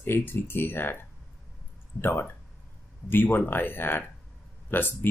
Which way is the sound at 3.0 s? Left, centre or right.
Left.